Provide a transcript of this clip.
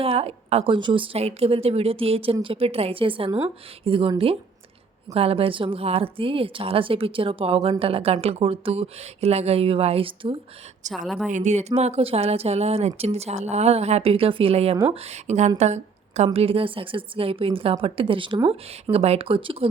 కొంచెం స్ట్రైట్గా వెళ్తే వీడియో తీయచ్చు అని చెప్పి ట్రై చేశాను. ఇదిగోండి కాలభైరవ స్వామి హారతి చాలాసేపు ఇచ్చారు, పావు గంట అలా గంటలు కొడుతూ ఇలాగ ఇవి వాయిస్తూ చాలా బాగుంది. ఇదైతే మాకు చాలా చాలా నచ్చింది, చాలా హ్యాపీగా ఫీల్ అయ్యాము. ఇంకా అంత కంప్లీట్గా సక్సెస్గా అయిపోయింది కాబట్టి దర్శనము. ఇంకా బయటకు వచ్చి.